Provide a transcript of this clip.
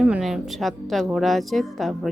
মানে 7টা ঘোড়া আছে। তারপরে।